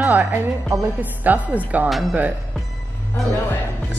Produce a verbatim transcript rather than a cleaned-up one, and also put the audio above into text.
No, I didn't, like his stuff was gone, but. Oh, no way.